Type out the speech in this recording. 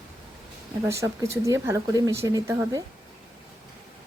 এবার সব কিছু দিয়ে ভালো করে মিশিয়ে নিতে হবে।